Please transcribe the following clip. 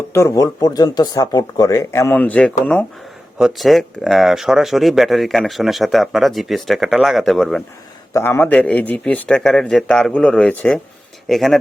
70 volt পর্যন্ত support করে এমন যে কোনো হচ্ছে সরাসরি ব্যাটারি কানেকশনের সাথে আপনারা জিপিএস ট্র্যাকারটা লাগাতে পারবেন। তো আমাদের এই জিপিএস ট্র্যাকারের যে তারগুলো রয়েছে এখানে।